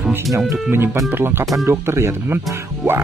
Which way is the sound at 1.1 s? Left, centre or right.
Right.